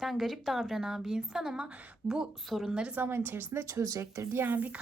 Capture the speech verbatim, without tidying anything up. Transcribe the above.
Garip davranan bir insan ama bu sorunları zaman içerisinde çözecektir diyen bir